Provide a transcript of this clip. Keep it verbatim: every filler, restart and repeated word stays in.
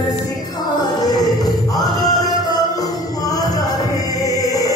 सिखा दे, आजा रे बाबू आजा रे।